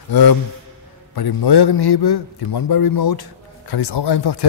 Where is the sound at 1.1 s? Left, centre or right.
Left.